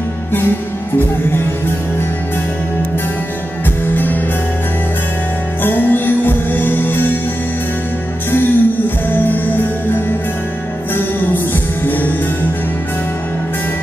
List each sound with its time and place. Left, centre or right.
0.9 s music: left
3.9 s music: left
5.6 s music: left
8.3 s music: left